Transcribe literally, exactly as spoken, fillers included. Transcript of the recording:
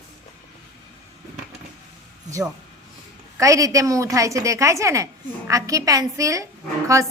જો, કઈ રીતે મૂવ થાય છે, દેખાય છે ને? આખી પેન્સિલ ખસે.